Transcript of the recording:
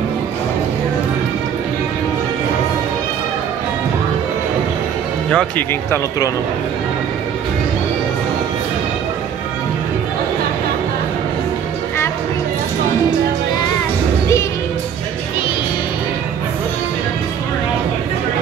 E olha aqui quem que tá no trono. A princesa.